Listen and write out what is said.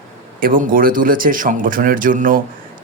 এবং গড়ে তুলেছে সংগঠনের জন্য।